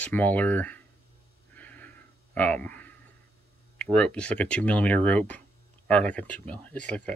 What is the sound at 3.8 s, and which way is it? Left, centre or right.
Speech, centre.